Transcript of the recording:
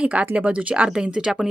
का आतल्या बाजूची अर्धा इंचची आपण.